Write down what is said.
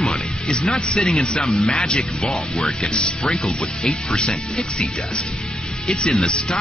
Money is not sitting in some magic vault where it gets sprinkled with 8% pixie dust. It's in the stock.